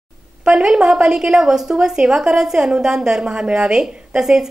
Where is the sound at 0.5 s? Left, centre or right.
Centre.